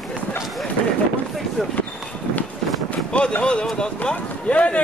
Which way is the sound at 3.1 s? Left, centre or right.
Centre.